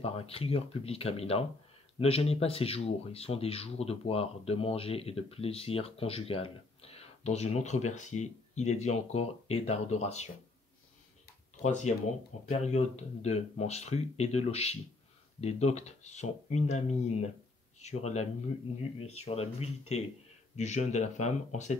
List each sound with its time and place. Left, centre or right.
0.0 s speech: left
11.6 s speech: left